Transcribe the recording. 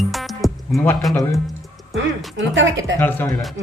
ഒന്ന് വറ്റണ്ടത്? ഒന്ന് തിളക്കട്ടെ. തിളച്ചാൽ മതി.